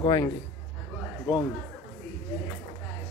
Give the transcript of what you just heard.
Going. Gong.